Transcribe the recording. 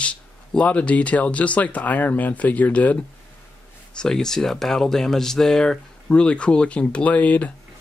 A lot of detail, just like the Iron Man figure did. So you can see that battle damage there. Really cool looking blade.